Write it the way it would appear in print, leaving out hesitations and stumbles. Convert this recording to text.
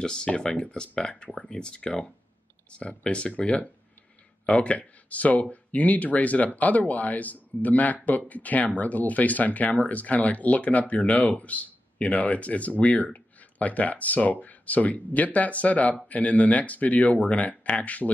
Just see if I can get this back to where it needs to go. Is that basically it? Okay, so you need to raise it up. Otherwise, the MacBook camera, the little FaceTime camera, is kind of like looking up your nose. You know, it's weird like that. So get that set up, and in the next video, we're going to actually